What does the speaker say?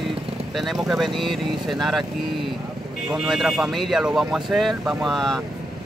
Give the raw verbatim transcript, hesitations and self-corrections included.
Tenemos que venir y cenar aquí con nuestra familia, lo vamos a hacer, vamos a